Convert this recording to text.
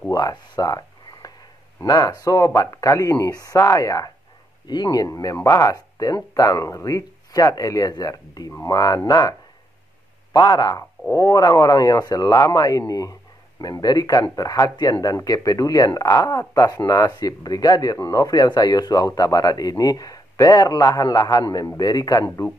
Kuasa. Nah sobat, kali ini saya ingin membahas tentang Richard Eliezer, di mana para orang-orang yang selama ini memberikan perhatian dan kepedulian atas nasib Brigadir Nofriansyah Yosua Hutabarat ini perlahan-lahan memberikan dukungan.